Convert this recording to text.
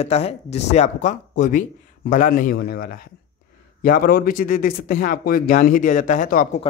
जाता है, जिससे आपका कोई भी भला नहीं होने वाला है। यहाँ पर और भी चीज़ें देख सकते हैं, आपको एक ज्ञान ही दिया जाता है, तो आपको।